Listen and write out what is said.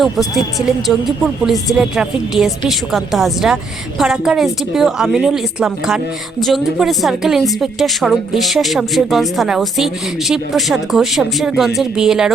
উপস্থিত ছিলেন জঙ্গিপুর পুলিশ জেলার traffic DSP Sukanta Hazra, ফারাক্কার SDPO Aminul Islam Khan, জঙ্গিপুরের circle inspector স্বরূপ বিশ্বাস, শামশেরগঞ্জ থানা ওসি শিবপ্রসাদ ঘোষ, শামশেরগঞ্জের বিএলআরও।